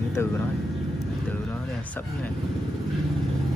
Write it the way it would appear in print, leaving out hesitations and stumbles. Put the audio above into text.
Cái từ của nó, từ nó đen sẫm như này.